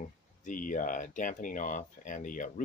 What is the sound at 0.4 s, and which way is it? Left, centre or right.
Speech, left.